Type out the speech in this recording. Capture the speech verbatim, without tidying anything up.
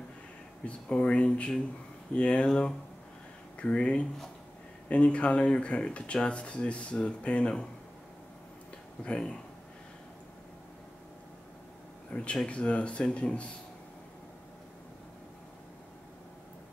With orange, yellow, green, any color you can adjust this uh, panel. Okay, let me check the settings.